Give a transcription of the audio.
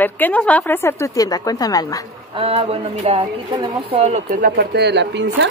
¿Qué nos va a ofrecer tu tienda? Cuéntame, Alma. Ah, bueno, mira, aquí tenemos todo lo que es la parte de la pinza.